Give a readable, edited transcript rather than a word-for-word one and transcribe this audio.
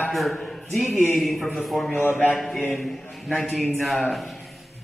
After deviating from the formula back in 19.